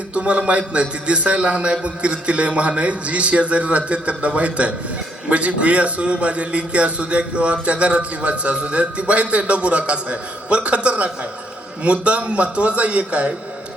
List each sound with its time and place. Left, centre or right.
0.1 s a man's voice: right